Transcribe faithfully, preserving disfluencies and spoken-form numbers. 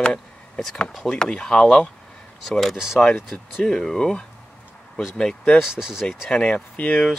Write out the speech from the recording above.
It's completely hollow. So what I decided to do was make this. This is a ten amp fuse.